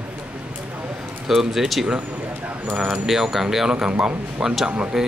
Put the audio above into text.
Thơm dễ chịu đó. Và đeo càng đeo nó càng bóng. Quan trọng là cái.